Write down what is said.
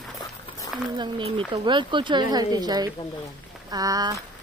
Ano lang name ito? World Cultural Heritage Site. Maganda yan. Ah.